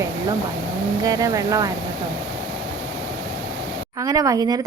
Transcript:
വെള്ളം ഭയങ്കര വെള്ളമായിരുന്നു കേട്ടോ. അങ്ങനെ വൈകുന്നേരത്തെ.